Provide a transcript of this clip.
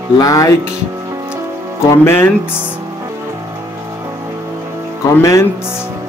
Like, comment.